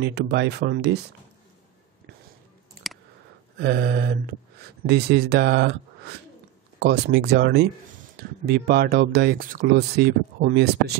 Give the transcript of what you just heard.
Need to buy from this. And this is the cosmic journey. Be part of the exclusive homeospace.